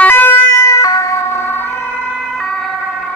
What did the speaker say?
(no speech)